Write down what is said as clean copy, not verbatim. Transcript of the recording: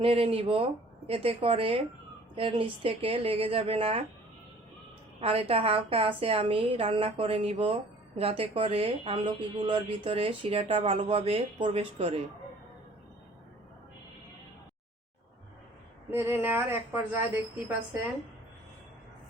নেড়ে নিব, এতে করে এর নিচ থেকে লেগে যাবে না। আর এটা হালকা আছে, আমি রান্না করে নিব যাতে করে আমলকিগুলোর ভিতরে শিরাটা ভালোভাবে প্রবেশ করে। নেড়ে নেওয়ার এক পর্যায়ে দেখতেই পাচ্ছেন।